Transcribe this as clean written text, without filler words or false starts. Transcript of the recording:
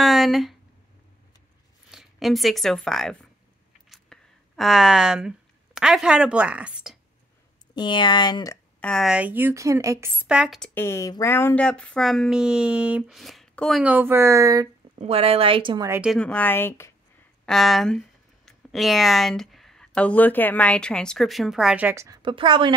On M605. I've had a blast, and you can expect a roundup from me going over what I liked and what I didn't like, and a look at my transcription projects, but probably not.